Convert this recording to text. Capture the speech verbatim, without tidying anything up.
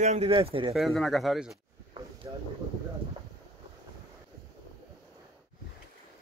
Κάνουμε τη δεύτερη αυτή. Φαίνεται να καθαρίζεται.